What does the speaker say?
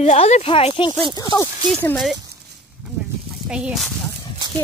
The other part, I think, when, oh, here's some of it. Right here.